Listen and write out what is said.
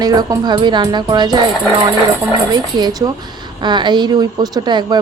অনেক রকমভাবেই রান্না করা যায়, তোমরা অনেক রকমভাবেই খেয়েছো। এই রুই পোস্তটা একবার।